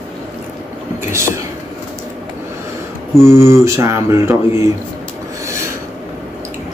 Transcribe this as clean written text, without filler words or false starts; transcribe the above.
Guys. Sambel tok iki.